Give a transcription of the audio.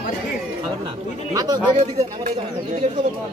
মাথা।